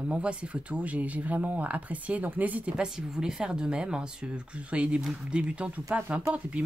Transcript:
M'envoie ses photos, j'ai vraiment apprécié. Donc n'hésitez pas si vous voulez faire de même, hein, que vous soyez débutante ou pas, peu importe. Et puis